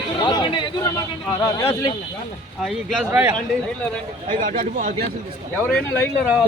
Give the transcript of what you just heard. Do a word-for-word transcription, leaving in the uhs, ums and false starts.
ఈ గ్లాస్ రాయా. అటు అటు గ్లాసులు తీసుకో. ఎవరైనా లైన్లో రావాలి.